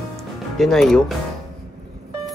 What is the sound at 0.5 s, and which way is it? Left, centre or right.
Speech, centre.